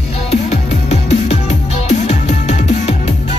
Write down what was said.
(no speech)